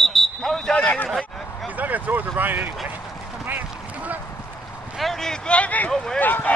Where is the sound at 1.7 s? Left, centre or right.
Right.